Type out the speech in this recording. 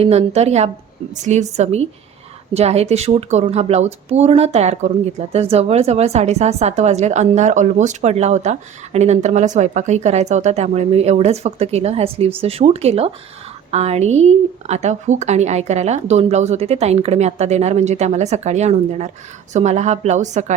नंतर ह्या स्लीव्सचं मी जे आहे ते शूट करून हा ब्लाऊज पूर्ण तयार करून घेतला. तर जवळजवळ 6:30-7 वाजलेत, अंधार ऑलमोस्ट पडला होता आणि नंतर मला स्वयंपाकही करायचा होता, त्यामुळे मी एवढंच फक्त केलं, ह्या स्लीव्सचं शूट केलं. आणि आता हुक आणि आय करायला दोन ब्लाऊज होते, ते ताईंकडे मी आत्ता देणार, म्हणजे त्या मला सकाळी आणून देणार. सो मला हा ब्लाऊज सकाळी.